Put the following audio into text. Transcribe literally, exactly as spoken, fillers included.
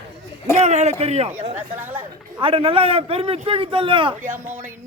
என்ன வேலை தெரியும்? ஐயா, பேசுறாங்களா? அட நல்லா என் பெருமை தூக்கி சொல்லு. அம்மா உனக்கு.